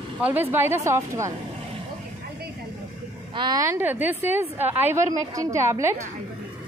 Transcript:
Always buy the soft one. And this is ivermectin tablet.